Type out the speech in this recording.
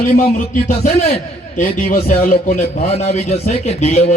મૃત્યુ થશે ને તે દિવસે આ લોકોને ભાન આવી જશે કે ડિલિવરી.